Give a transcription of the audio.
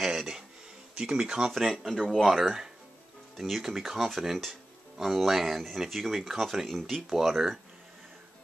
Head. If you can be confident underwater, then you can be confident on land. And if you can be confident in deep water,